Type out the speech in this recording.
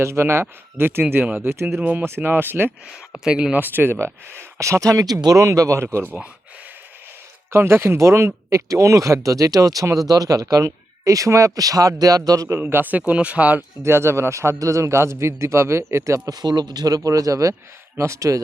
আসবে না 2-3 দিন, মানে 2-3 দিন মৌমাছি না আসলে আপনি এগুলো নষ্ট হয়ে যাবে। আর সাথে আমি একটি বোরন ব্যবহার করব, কারণ দেখেন বোরন একটি অনুখাদ্য যেটা হচ্ছে আমাদের দরকার। কারণ এই সময় আপনি সার দেওয়ার দরকার, গাছে কোনো সার দেওয়া যাবে না। সার দিলে যখন গাছ বৃদ্ধি পাবে, এতে আপনার ফুলও ঝরে পড়ে যাবে, নষ্ট হয়ে যাবে।